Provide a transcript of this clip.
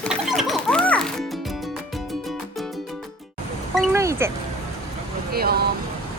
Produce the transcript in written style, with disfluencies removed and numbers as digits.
홍루이젠. 볼게요.